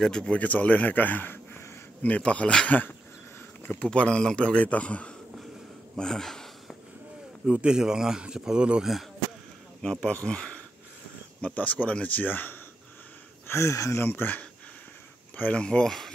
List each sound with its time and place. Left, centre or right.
0.0 s a man's voice: centre; by 1.6 s left
2.0 s a man's voice: centre
5.9 s a sound: centre
7.4 s speech: centre
9.8 s a man's voice: centre
13.5 s speech: left
15.3 s a man's voice: centre